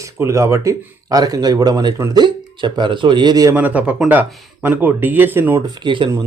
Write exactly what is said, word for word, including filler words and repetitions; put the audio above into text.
School కాబట్టి ఆ రకంగా ఇవ్వడం అనేటువంటిది చెప్పారు. సో ఏది ఏమైనా తప్పకుండా మనకు డిఎస్సి నోటిఫికేషన్ ముందు.